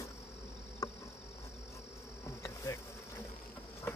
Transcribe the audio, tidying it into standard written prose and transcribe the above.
Cut that.